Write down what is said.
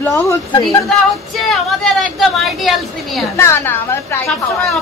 দিলুদা হচ্ছে আমাদের একদম আইডিয়াল সিনিয়র। না না, আমাদের প্রায় সবসময়।